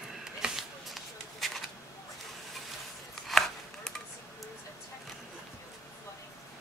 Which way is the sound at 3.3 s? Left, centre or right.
Centre.